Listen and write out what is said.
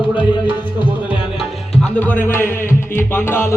కూడా ఏమి తీసుకోపోతలే అని. అందుకొరమే ఈ బంధాలు.